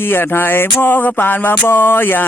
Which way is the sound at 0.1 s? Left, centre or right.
Left.